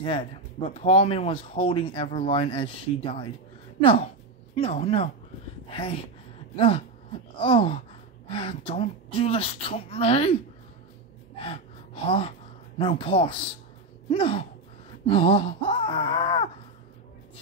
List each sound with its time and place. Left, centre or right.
0.0 s speech: left
11.3 s speech: left